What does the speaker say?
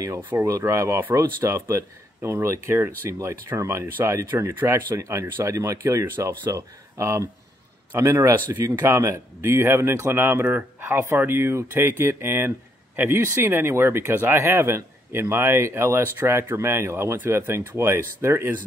Four-wheel drive off-road stuff, but no one really cared, it seemed like, to turn them on your side. You turn your tracks on your side, you might kill yourself. So I'm interested if you can comment. Do you have an inclinometer? How far do you take it? And have you seen anywhere, because I haven't, in my LS tractor manual, I went through that thing twice, there is